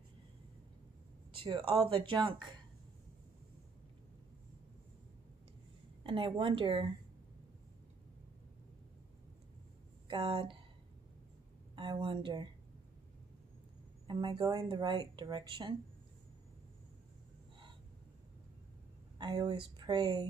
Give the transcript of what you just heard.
To all the junk. And I wonder, God, I wonder, am I going the right direction? I always pray.